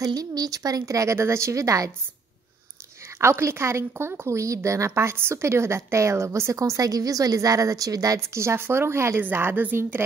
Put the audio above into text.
Limite para a entrega das atividades. Ao clicar em Concluída na parte superior da tela, você consegue visualizar as atividades que já foram realizadas e entregues.